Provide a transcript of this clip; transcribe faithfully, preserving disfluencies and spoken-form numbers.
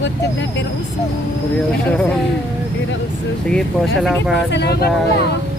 Good na pero usog. Seryoso. Pero usog. Sige po, salamat. Sige po, salamat Bye-bye. po.